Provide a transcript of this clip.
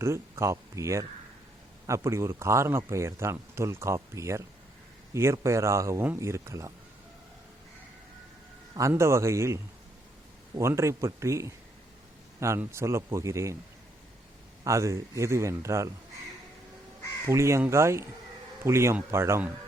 Copier. அப்படி ஒரு காரண பெயர்தான் தொல்காப்பியர். இயற்பெயராகவும் இருக்கலாம். அந்த வகையில் ஒன்றை பற்றி நான் சொல்லப்போகிறேன். அது எதுவென்றால் புளியங்காய், புளியம்பழம்.